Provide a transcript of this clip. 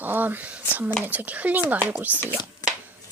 잠깐만요. 저기 흘린 거 알고 있어요.